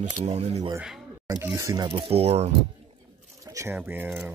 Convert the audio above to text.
This alone anyway. Nike, you've seen that before. Champion.